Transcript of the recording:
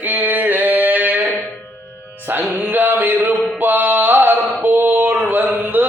கீழே சங்கமிருப்பார் போல் வந்து.